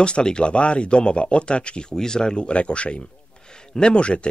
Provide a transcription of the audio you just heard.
Ostali glavari domova otačkih u Izraelu rekoše im: Ne možete